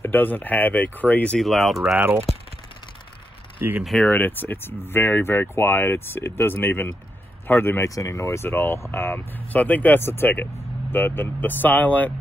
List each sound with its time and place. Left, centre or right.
0.0 s speech: left
1.4 s speech: centre
3.6 s speech: right
4.1 s speech: left
7.8 s speech: left
9.1 s speech: left